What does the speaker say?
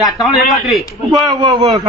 331. ઉભો ઉભો ઉભો.